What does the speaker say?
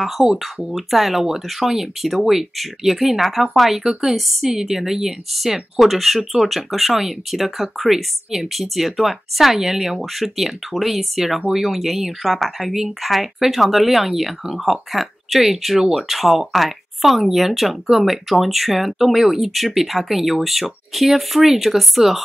厚涂在了我的双眼皮的位置，也可以拿它画一个更细一点的眼线，或者是做整个上眼皮的 cut crease 眼皮截断。下眼睑我是点涂了一些，然后用眼影刷把它晕开，非常的亮眼，很好看。这一支我超爱，放眼整个美妆圈都没有一支比它更优秀。Carefree 这个色。